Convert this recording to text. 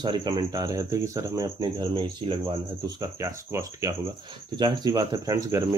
सारे कमेंट आ रहे थे कि सर हमें अपने घर में एसी लगवाना है तो उसका क्या कॉस्ट क्या होगा। तो जाहिर सी बात है फ्रेंड्स, घर में।